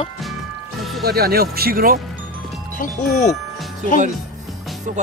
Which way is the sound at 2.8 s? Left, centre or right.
Left.